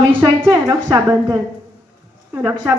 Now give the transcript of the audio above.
વિષય છે રક્ષાબંધન. રક્ષા.